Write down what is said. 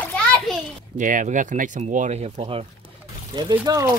Daddy. Yeah, we got to connect some water here for her. Here we go.